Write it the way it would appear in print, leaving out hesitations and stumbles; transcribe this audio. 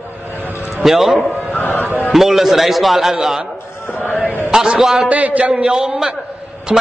ញោមមូលសេរីស្គាល់ឪអត់? អត់ស្គាល់ទេ។ ចឹងញោម។